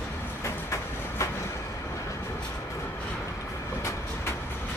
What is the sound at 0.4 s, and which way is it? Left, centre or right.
Train, left.